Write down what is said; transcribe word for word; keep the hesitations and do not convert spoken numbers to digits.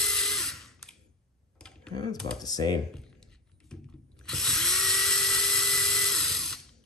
It's about the same.